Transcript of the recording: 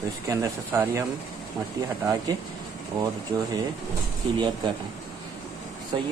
तो इसके अंदर से सारी हम मट्टी हटा के और जो है क्लियर कर रहे हैं, सही।